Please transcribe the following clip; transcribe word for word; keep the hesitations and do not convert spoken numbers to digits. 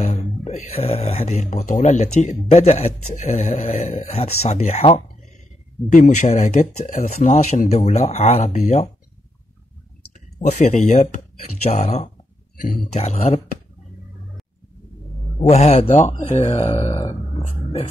هذه البطولة التي بدأت هذه الصبيحة بمشاركة اثناش دولة عربية وفي غياب الجارة نتاع الغرب، وهذا.